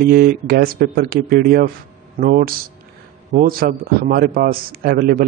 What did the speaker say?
लिए gas paper की PDF, notes, वो सब हमारे पास अवेलेबल।